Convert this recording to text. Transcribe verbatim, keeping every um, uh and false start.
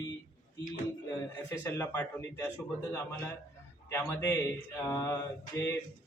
ती F S एलला पाठवली. त्यासोबतच आम्हाला त्यामध्ये अ, जे.